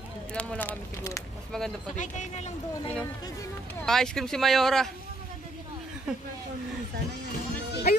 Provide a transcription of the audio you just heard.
Dito lang muna kami siguro. Mas maganda pa dito. Kayo na lang doon. Sino? Ice cream si Mayora. Ay,